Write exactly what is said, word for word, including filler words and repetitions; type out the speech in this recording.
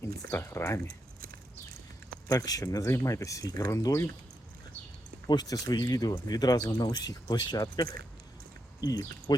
Інстаграмі. Так що не займайтеся ерундою, постьте свої відео відразу на усіх площадках і потім.